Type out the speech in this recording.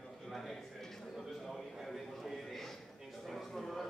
Entonces, l'única de que ens.